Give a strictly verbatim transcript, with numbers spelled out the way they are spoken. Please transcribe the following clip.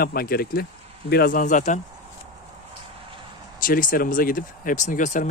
Yapmak gerekli. Birazdan zaten çelik seramıza gidip hepsini göstermeye